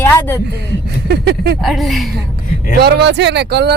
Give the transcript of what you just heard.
યાદ હતું એટલે. પર્વ છે ને કલર.